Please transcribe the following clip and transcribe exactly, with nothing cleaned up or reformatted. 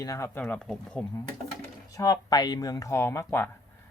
นะครับสำหรับผมผม ชอบไปเมืองทองมากกว่า